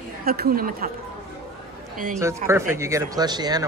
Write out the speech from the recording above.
Hakuna Matata. And then so it's perfect. You get a plushie and a